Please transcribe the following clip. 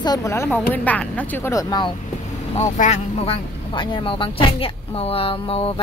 Sơn của nó là màu nguyên bản, nó chưa có đổi màu. Màu vàng gọi như là màu vàng chanh đấy ạ, màu.